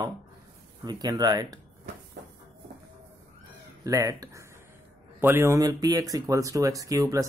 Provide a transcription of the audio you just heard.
Now we can write let polynomial px equals to x cube plus